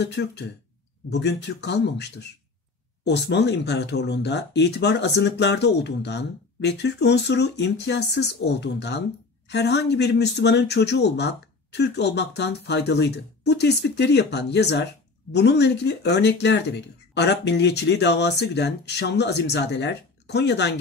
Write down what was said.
Türktü. Bugün Türk kalmamıştır. Osmanlı İmparatorluğu'nda itibar azınlıklarda olduğundan ve Türk unsuru imtiyazsız olduğundan herhangi bir Müslümanın çocuğu olmak Türk olmaktan faydalıydı. Bu tespitleri yapan yazar bununla ilgili örnekler de veriyor. Arap milliyetçiliği davası güden Şamlı Azimzadeler Konya'dan